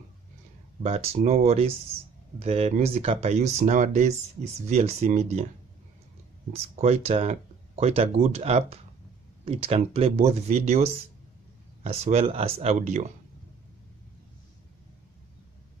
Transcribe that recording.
But no worries, the music app I use nowadays is VLC Media. It's quite a good app. It can play both videos as well as audio.